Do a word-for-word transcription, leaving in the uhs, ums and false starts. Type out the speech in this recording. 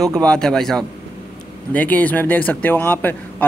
बात है भाई साहब। देखिए इसमें भी देख सकते हो आप।